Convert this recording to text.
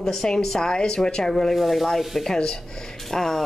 The same size, which I really, really like because